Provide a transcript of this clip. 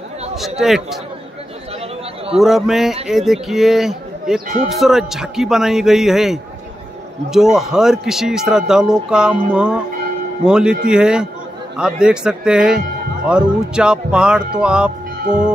State. पूरब में ये देखिए एक खूबसूरत झांकी बनाई गई है जो हर किसी श्रद्धालु का मोह लेती है। आप देख सकते हैं। और ऊंचा पहाड़ तो आपको।